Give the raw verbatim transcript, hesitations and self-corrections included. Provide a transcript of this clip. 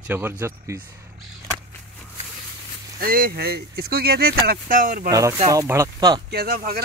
जबरदस्त पीस। अरे है, इसको कहते हैं तड़कता और भड़कता। तड़कता भड़कता। कैसा भग।